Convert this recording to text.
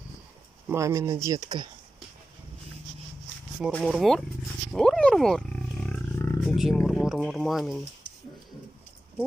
Мамина детка. Мур-мур-мур. Мур-мур-мур. Иди, мур-мур-мур, мамина.